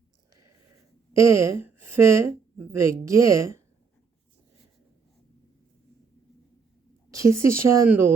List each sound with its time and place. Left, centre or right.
1.1 s a woman's voice: centre
7.1 s speech: centre